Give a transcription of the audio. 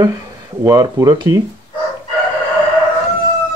O ar por aqui.